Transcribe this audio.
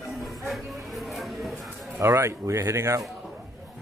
All right, we are heading out.